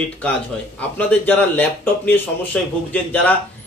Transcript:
কাজ হয়। আপনাদের যারা ল্যাপটপ নিয়ে সমস্যায় ভুগছেন, যারা